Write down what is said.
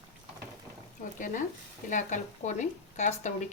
ఓకేనా? ఇలా కలుపుకొని కాస్త ఉడికి.